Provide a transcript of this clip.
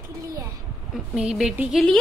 मेरी बेटी के लिए।